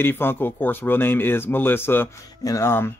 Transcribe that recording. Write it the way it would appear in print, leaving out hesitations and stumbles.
Funko, of course, real name is Melissa, and